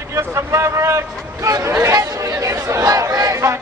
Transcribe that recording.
Give some leverage. Could potentially give some leverage.